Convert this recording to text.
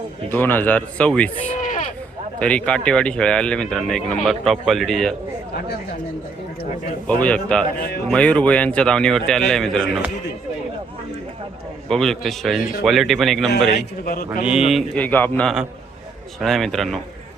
2026. तरी काटेवाडी शेळ्या आले मित्रांनो, एक नंबर टॉप क्वालिटीच्या. बघू शकता, मयूर भोई यांच्या दावणीवरती आलेलं आहे मित्रांनो. बघू शकता, शेळ्यांची क्वालिटी पण एक नंबर आहे आणि एक आपणा शेळ्या आहे मित्रांनो.